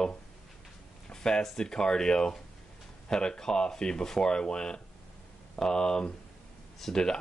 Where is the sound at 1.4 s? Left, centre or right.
Centre.